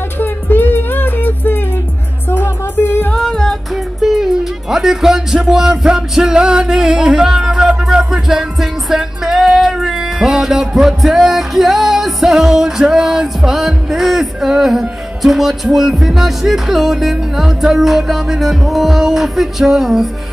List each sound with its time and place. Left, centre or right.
0.2 s music: left
3.1 s female singing: centre
3.7 s music: centre